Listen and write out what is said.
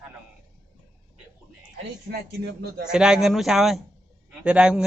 เสียดายเงินเมื่อเช้าไหม เสียดายเงิน